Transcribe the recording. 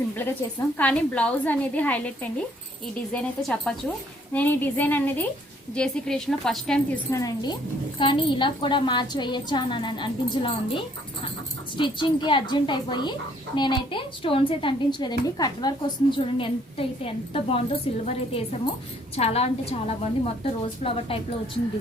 సింపుల్గా చేసాం, కానీ బ్లౌజ్ అనేది హైలైట్ అండి. ఈ డిజైన్ అయితే చెప్పచ్చు. నేను ఈ డిజైన్ అనేది జేసీ క్రియేషన్లో ఫస్ట్ టైం తీసుకున్నానండి. కానీ ఇలా కూడా మార్చి వేయచ్చా అని అనిపించేలా ఉంది. స్టిచ్చింగ్కి అర్జెంట్ అయిపోయి నేనైతే స్టోన్స్ అయితే అంటించలేదండి. కట్ వర్క్ వస్తుంది చూడండి, ఎంత అయితే ఎంత బాగుందో. సిల్వర్ అయితే వేసాము, చాలా అంటే చాలా బాగుంది. మొత్తం రోజ్ ఫ్లవర్ టైప్లో వచ్చింది.